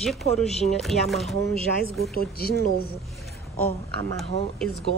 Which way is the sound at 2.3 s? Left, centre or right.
Left.